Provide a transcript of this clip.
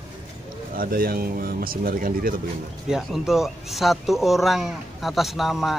Ada yang masih melarikan diri atau bagaimana? Ya, untuk satu orang atas nama